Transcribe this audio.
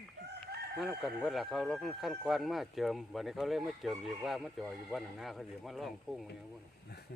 มานำกันเบิดล่ะเขารถคันก่อนมาเจิมบัดนี้เขาเลยมาเจิมอีกว่ามันจะออกอยู่บ่นั่นนะเขาสิมาล่องพุ่งมาหยังบ่